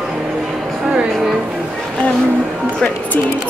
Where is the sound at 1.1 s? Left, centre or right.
Centre.